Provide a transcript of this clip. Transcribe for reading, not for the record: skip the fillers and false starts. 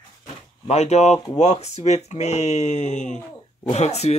My dog walks with me. Walks with.